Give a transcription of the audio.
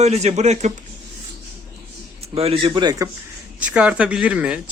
Böylece bırakıp çıkartabilir mi?